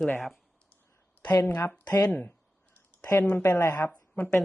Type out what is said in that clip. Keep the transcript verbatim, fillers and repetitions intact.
คืออะไรครับ เทนครับ เทน เทนมันเป็นอะไรครับ มันเป็น